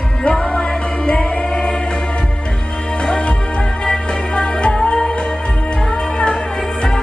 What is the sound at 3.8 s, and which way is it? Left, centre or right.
Music, left.